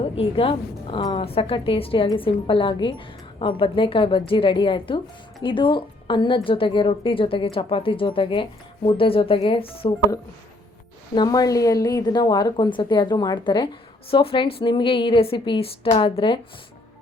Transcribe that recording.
ಈಗ ಸಖತ್ ಟೇಸ್ಟಿಯಾಗಿ ಸಿಂಪಲ್ಲಾಗಿ ಬದನೆಕಾಯಿ ಬಜ್ಜಿ ರೆಡಿ ಆಯಿತು. ಇದು ಅನ್ನದ ಜೊತೆಗೆ, ರೊಟ್ಟಿ ಜೊತೆಗೆ, ಚಪಾತಿ ಜೊತೆಗೆ, ಮುದ್ದೆ ಜೊತೆಗೆ ಸೂಪರ್. ನಮ್ಮ ಹಳ್ಳಿಯಲ್ಲಿ ಇದನ್ನು ವಾರಕ್ಕೊಂದ್ಸತಿ ಆದರೂ ಮಾಡ್ತಾರೆ. ಸೊ ಫ್ರೆಂಡ್ಸ್, ನಿಮಗೆ ಈ ರೆಸಿಪಿ ಇಷ್ಟ ಆದರೆ.